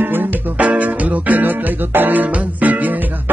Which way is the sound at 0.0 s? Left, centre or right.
Right.